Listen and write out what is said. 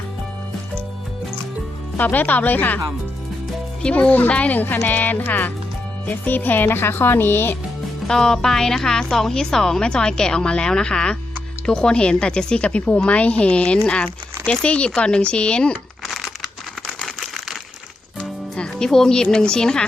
ตอบได้ตอบเลยค่ะ พี่ภูมิได้1คะแนนค่ะ เจสซี่แพ้นะคะ ข้อนี้ ต่อไปนะคะซองที่2แม่จอยแกะออกมาแล้วนะคะ ทุกคนเห็นแต่เจสซี่กับพี่ภูมิไม่เห็นอ่ะเจสซี่หยิบก่อน1ชิ้น ค่ะพี่ภูมิหยิบ1ชิ้นค่ะ